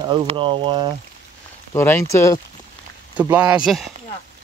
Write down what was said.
Overal doorheen te blazen. Ja.